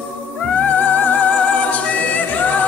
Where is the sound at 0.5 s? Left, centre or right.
Left.